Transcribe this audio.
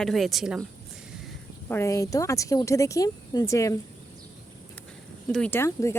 হয়েছিলাম। পরে এই তো আজকে উঠে দেখি যে দুই।